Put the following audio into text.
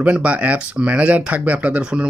বা apps manager থাকবে আপনাদের ফোনের।